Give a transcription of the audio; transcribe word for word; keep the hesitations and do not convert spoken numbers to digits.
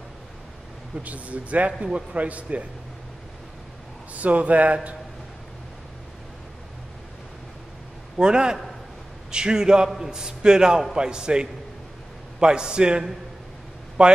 Which is exactly what Christ did. So that we're not chewed up and spit out by Satan, by sin, by